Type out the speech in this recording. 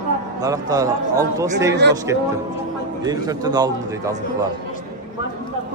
Наракта 6, 8 баш кетти. 54төн алынды дейт азыркылар.